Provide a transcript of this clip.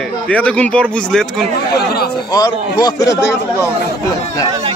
এতক্ষণ পর বুঝলে, এতক্ষণ। আর দেখে তো।